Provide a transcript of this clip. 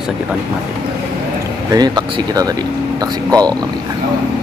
Bisa kita nikmati. Dan ini taksi kita tadi, taksi call namanya.